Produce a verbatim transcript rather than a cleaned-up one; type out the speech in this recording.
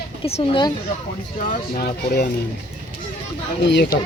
কি সুন্দর। না, পড়ে আনি। ইয়েটা।